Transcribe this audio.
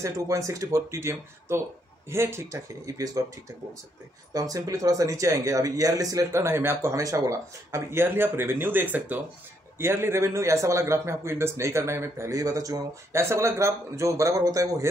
है 2.64 TTM, तो है ठीक ठाक है, EPS को आप ठीक ठाक बोल सकते हैं। तो हम सिंपली थोड़ा सा नीचे आएंगे। अभी ईयरली सिलेक्ट करना है, मैं आपको हमेशा बोला। अब ईयरली आप रेवेन्यू देख सकते हो। ईयरली रेवेन्यू ऐसा वाला ग्राफ में आपको इन्वेस्ट नहीं करना है, मैं पहले ही बता चुका हूँ। ऐसा वाला ग्राफ जो बराबर होता है वो।